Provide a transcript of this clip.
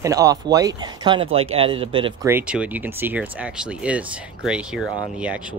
An off-white, kind of like added a bit of gray to it. You can see here it actually is gray here on the actual